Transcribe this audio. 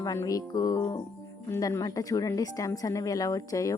1 week ఉందన్నమాట. చూడండి stems అనేవి ఎలా వచ్చాయో.